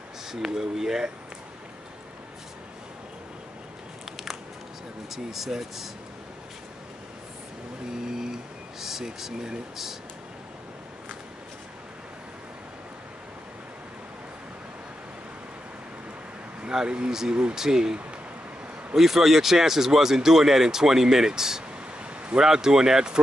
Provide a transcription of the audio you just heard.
See where we at. 17 sets, 46 minutes. Not an easy routine. Well, you feel your chances wasn't doing that in 20 minutes. Without doing that.